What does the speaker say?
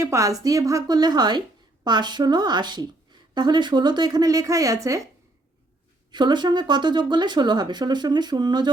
5 দিয়ে ভাগ করলে হয় 5 16 80। তাহলে 16 তো এখানে লেখাই আছে, 16-র সঙ্গে কত যোগ করলে 16 হবে? 16-র সঙ্গে 0 যোগ।